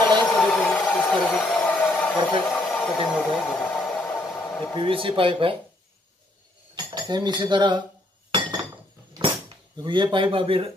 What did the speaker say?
तो देखो इस तरह से परफेक्ट कटिंग हो गया। देखो ये PVC pipe है, सेम इसी तरह देखो ये पाइप अभी।